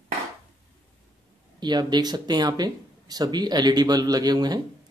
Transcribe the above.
ये आप देख सकते हैं यहाँ पे सभी LED bulb लगे हुए हैं।